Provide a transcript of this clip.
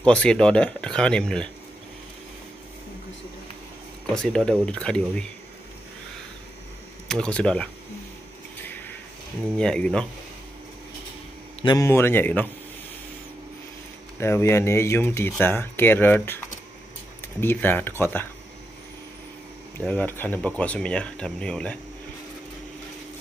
ကီၢ်စ့ဒီဒီးတခါန့ၣ်မနုၤလဲၣ်, ကီၢ်စ့ဒီဒီးအိၣ်ဒံးတခါဒံးဘၣ်ဝံၤ, ကီၢ်စ့ဒီလၢ ညၣ်အုၣ်နီၤ, နမိၢ်ညၣ်အုၣ်နီၤ, ဒီးဝံၤန့ၣ် ယုၢ်တံၢ်သး carrot ဒံသးတခီသး, ဒီးဂၤတခါန့ၣ် ပကွၢ်ဆူမဲာ်ညါ တၢ်မနုၤအိၣ်လဲၣ်.